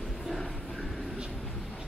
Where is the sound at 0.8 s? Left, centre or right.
Right.